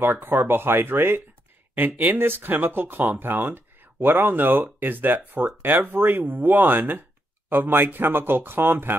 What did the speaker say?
Our carbohydrate. And in this chemical compound, what I'll note is that for every one of my chemical compounds,